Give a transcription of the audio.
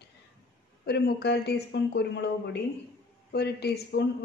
ഒരു 3/4 ടീസ്പൂൺ കുരുമുളക് പൊടി, 1 ടീസ്പൂൺ.